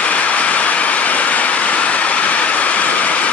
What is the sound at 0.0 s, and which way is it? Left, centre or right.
Vehicle, left.